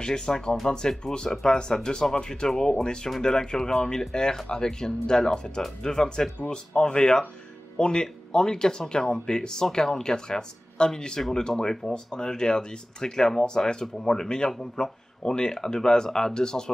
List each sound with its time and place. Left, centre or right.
0.0 s speech: centre